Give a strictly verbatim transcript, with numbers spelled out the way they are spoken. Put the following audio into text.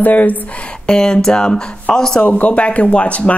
Others. And um, also go back and watch my